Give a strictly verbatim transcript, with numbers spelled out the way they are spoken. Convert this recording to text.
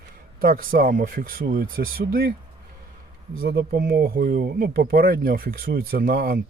Так само фіксується сюди за допомогою, ну, попередньо фіксується на.